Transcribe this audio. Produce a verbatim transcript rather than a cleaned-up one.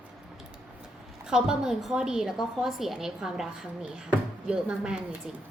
เขาประเมินข้อดีแล้วก็ข้อเสียในความรักครั้งนี้ค่ะ เยอะมากๆจริงๆ